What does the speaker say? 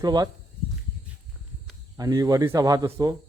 भात आणि वरीचा भात असतो.